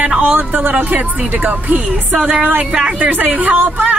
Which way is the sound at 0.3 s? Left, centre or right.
Right.